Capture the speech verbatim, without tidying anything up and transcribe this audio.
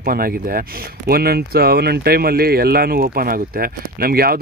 Open ಆಗಿದೆ. ಒಂದೊಂದು ಒಂದೊಂದು ಟೈಮಲ್ಲಿ ಎಲ್ಲನೂ ಓಪನ್ ಆಗುತ್ತೆ. ನಮ್ಗೆ ಯಾವ್ದು.